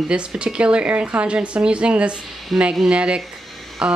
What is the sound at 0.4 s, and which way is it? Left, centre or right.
Speech, right.